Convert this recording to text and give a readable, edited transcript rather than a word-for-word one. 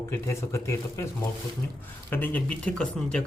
돼서 그때 또 빼서 먹었거든요. 근데 이제 밑에 것은 이제.